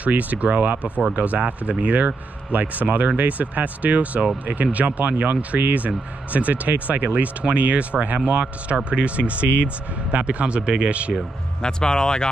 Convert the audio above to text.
Trees to grow up before it goes after them either, like some other invasive pests do. So it can jump on young trees, and since it takes like at least 20 years for a hemlock to start producing seeds, that becomes a big issue. That's about all I got.